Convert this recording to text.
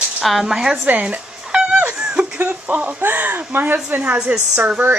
My husband, I'm gonna fall. My husband has his server.